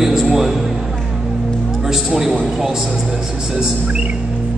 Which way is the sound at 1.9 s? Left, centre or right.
Centre.